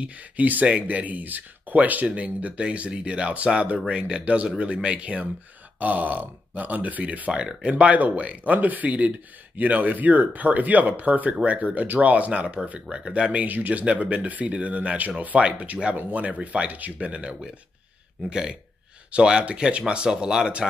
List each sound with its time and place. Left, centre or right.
0.0 s speech: right
2.0 s speech: right
5.8 s speech: right
7.3 s speech: right
7.7 s speech: right
13.3 s speech: right
16.7 s speech: right
17.1 s speech: right